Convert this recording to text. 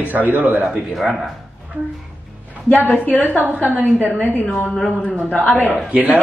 Sabido lo de la pipirrana. Ya, pero es que yo lo estaba buscando en internet y no lo hemos encontrado. A ver, ¿quién la